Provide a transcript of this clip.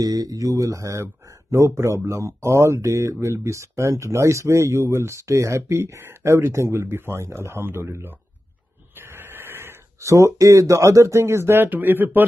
You will have no problem. All day will be spent nice way. You will stay happy. Everything will be fine. Alhamdulillah. So the other thing is that if a person